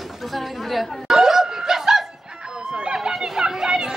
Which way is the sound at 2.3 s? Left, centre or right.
Right.